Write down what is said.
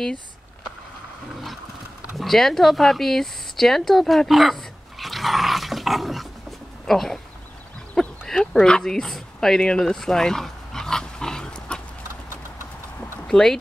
Gentle puppies, gentle puppies. Oh, Rosie's hiding under the slide. Play.